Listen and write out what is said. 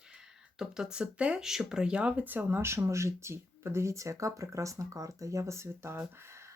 Тобто це те, що проявиться у нашому житті. Подивіться, яка прекрасна карта. Я вас вітаю.